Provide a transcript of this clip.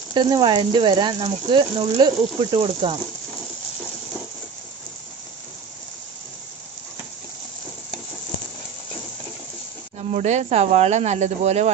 പെട്ടെന്ന് വഴണ്ടി വരാൻ നമുക്ക് നുള്ള് ഉപ്പിട്ട് കൊടുക്കാം. നമ്മുടെ സവാള നല്ലതുപോലെ